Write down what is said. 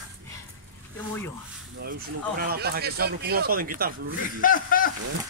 Que voy yo. No, eu se non cobrara a paga que cobro, como a poden quitar polos vídeos?